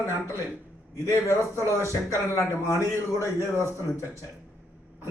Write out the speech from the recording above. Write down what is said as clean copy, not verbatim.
నేను అంటలేను. ఇదే వ్యవస్థలో శంకరన్ లాంటి మహనీయులు కూడా ఇదే వ్యవస్థ నుంచి వచ్చారు.